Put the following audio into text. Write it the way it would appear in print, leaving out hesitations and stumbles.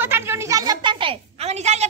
నిజాలు చెప్తాంటే ఆమె నిజాలు.